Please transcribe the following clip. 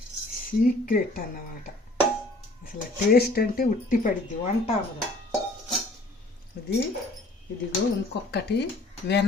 Secret అన్నమాట. అసలు taste అంటే ఉట్టి పడిద్ది వంట ఆముదం. ఇదిగో ఇంకొకటి.